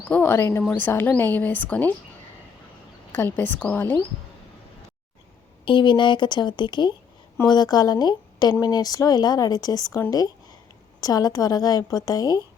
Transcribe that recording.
2-3 సార్లు నెయ్యి వేసుకొని కలిపేసుకోవాలి. ఈ వినాయక చవితికి మోదకాలని 10 మినిట్స్లో ఇలా రెడీ చేసుకోండి. చాలా త్వరగా అయిపోతాయి.